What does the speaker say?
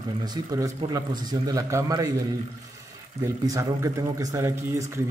Sí, pero es por la posición de la cámara y del pizarrón que tengo que estar aquí escribiendo.